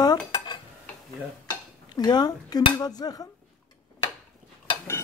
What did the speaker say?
Ja. Ja, kun je wat zeggen?